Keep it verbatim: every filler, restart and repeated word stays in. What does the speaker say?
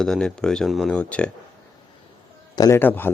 প্রদানের প্রয়োজন মনে হচ্ছে। তাহলে এটা ভালো।